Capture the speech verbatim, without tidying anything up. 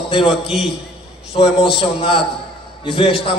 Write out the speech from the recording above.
Aqui, estou emocionado de ver esta